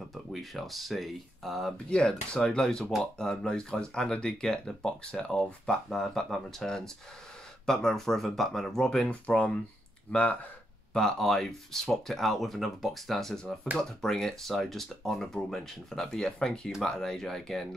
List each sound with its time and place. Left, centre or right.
0.1 s speech: centre
1.9 s speech: centre
10.9 s speech: centre